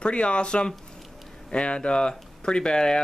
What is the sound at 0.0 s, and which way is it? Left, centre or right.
Speech, left.